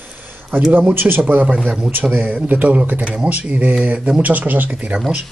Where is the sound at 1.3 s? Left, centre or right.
Right.